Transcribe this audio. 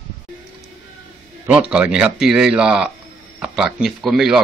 Pronto, coleguinha, já tirei lá a plaquinha, ficou meio.